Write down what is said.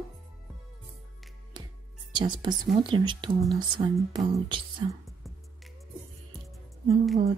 Сейчас посмотрим, что у нас с вами получится. Вот.